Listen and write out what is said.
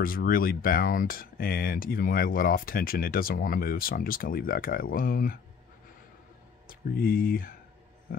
Is really bound, and even when I let off tension, it doesn't want to move, so I'm just going to leave that guy alone. 3.